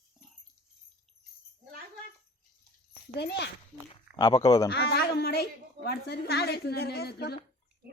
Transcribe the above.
ఆ పక్క పోదాం. బాగా మడై వాడు సరిగ్గా మడేసినాడు లేదా చూడు.